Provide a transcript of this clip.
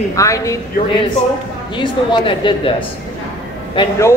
I need your info. He's the one that did this. And no.